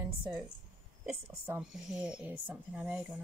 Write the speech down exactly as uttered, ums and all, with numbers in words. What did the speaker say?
And so this little sample here is something I made when